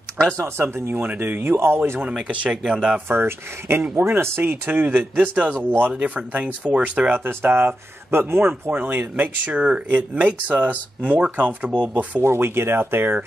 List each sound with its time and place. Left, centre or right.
0.2 s speech: centre
0.6 s speech: right
0.9 s speech: right
2.0 s speech: centre
3.1 s speech: right
7.4 s speech: right
8.7 s speech: right
12.2 s speech: right